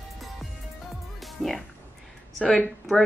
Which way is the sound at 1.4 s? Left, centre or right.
Centre.